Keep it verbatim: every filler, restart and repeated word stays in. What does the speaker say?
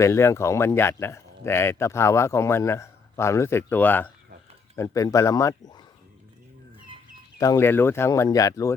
เป็นเรื่องของบัญญัตินะแต่สภาวะของมันนะความรู้สึกตัว มันเป็นปรมัตถ์ ต้องเรียนรู้ทั้งบัญญัติรู้